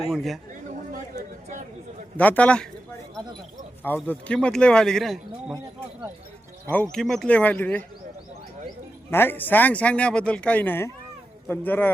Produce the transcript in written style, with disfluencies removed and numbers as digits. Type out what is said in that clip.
बघून घ्या. दाताला अवधत किंमत लय व्हायली रे भाऊ, किंमत लय व्हायली रे. नाही, सांगण्याबद्दल काही नाही, पण जरा.